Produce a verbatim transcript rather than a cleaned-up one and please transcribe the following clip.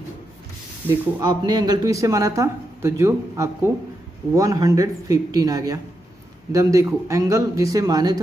देखो आपने angle two इसे माना था तो जो आपको one hundred fifteen आ गया। दम देखो एंगल जिसे माने थे।